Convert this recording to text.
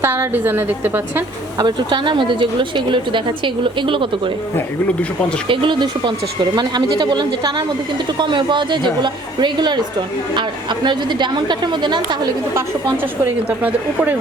তারা ডিজাইনে দেখতে পাচ্ছেন। আবার একটু টানার মধ্যে যেগুলো সেগুলো একটু দেখাচ্ছি। এগুলো কত করে? হ্যাঁ, এগুলো 250। এগুলো 250 করে। মানে আমি যেটা বললাম যে টানার মধ্যে কিন্তু একটু কমেও পাওয়া যায়, যেগুলো রেগুলার স্টোন। আর আপনারা যদি ডায়মন্ড কাটের মধ্যে নেন তাহলে কিন্তু 550 করে কিন্তু আপনাদের উপরের।